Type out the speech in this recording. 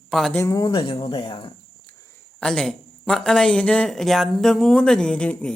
13 രൂപയാണ് അല്ലേ മക്കളെ? ഇത് രണ്ട് മൂന്ന് രീതിയിൽ.